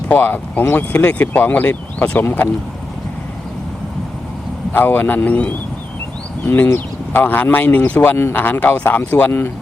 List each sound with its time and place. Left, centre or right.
0.1 s speech: left
4.7 s speech: left